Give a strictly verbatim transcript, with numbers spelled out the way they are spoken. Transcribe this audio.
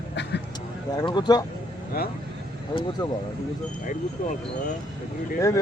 ఎక్కడ కూర్చో, అక్కడ కూర్చో బాబు, అక్కడ కూర్చో. బయట కూర్చోవాలి. ఏంది?